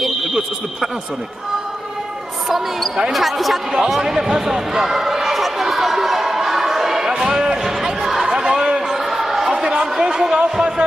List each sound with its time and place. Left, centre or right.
0.0 s fire alarm: centre
2.4 s speech: centre
3.9 s a sound: centre